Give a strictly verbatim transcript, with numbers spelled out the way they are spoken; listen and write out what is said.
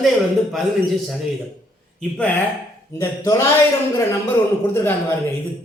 வந்து பதினஞ்சு சதவீதம். இப்போ இந்த தொள்ளாயிரம்ங்கிற நம்பர் ஒன்று கொடுத்துருக்காங்க பாருங்க. இது.